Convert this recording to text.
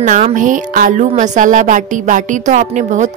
नाम है आलू मसाला बाटी। बाटी तो आपने बहुत